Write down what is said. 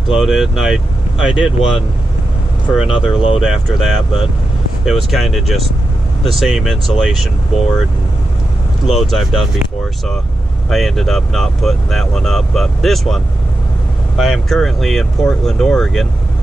Uploaded, and I did one for another load after that, but it was kind of just the same insulation board and loads I've done before, so I ended up not putting that one up. But this one, I am currently in Portland, Oregon.